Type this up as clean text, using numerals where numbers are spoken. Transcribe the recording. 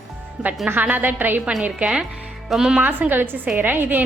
But நானாக தான் try பண்ணியிருக்கேன். ரொம்ப மாதம் கழித்து செய்கிறேன். இது.